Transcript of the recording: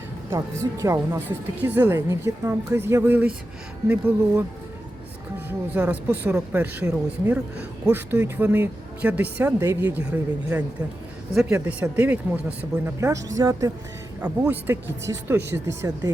Так, взуття у нас ось такі зелені в'єтнамки з'явились, не було. Скажу зараз по 41 розмір. Коштують вони 59 гривень. Гляньте. За 59 можна з собою на пляж взяти. Або ось такі, ці 169.